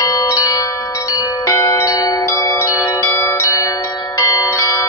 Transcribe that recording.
(no speech)